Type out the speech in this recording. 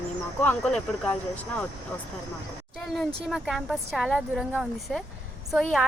మాకు అంకుల్ ఎప్పుడు కాల్ చేసినా వస్తారు మాకు. హాస్టల్ నుంచి మా క్యాంపస్ చాలా దూరంగా ఉంది సార్. సో ఈ